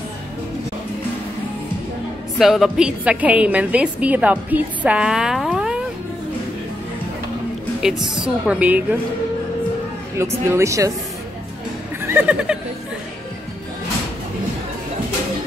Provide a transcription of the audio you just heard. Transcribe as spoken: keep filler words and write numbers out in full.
So the pizza came, and this be the pizza. It's super big. Looks delicious.